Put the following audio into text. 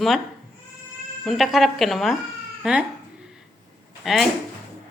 তোমার মনটা খারাপ কেন মা? হ্যাঁ, এই।